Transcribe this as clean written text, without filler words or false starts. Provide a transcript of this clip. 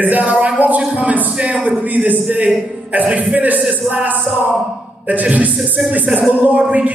Is that all right? Won't you come and stand with me this day as we finish this last song that just simply says, "Oh Lord, we